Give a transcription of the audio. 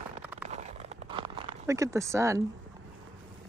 Look at the sun.